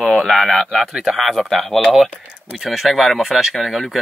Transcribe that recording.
Látod itt a házaknál valahol. Úgyhogy most megvárom a feleségemet, a Lukas.